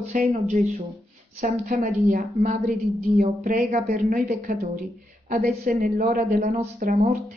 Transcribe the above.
Seno, Gesù. Santa Maria, Madre di Dio, prega per noi peccatori, adesso e nell'ora della nostra morte.